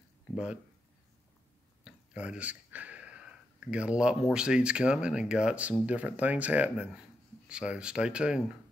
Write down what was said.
But I just got a lot more seeds coming and got some different things happening. So stay tuned.